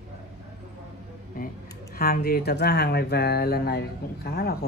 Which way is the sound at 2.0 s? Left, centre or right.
Left.